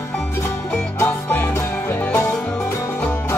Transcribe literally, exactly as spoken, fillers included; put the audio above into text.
I'll spend the rest of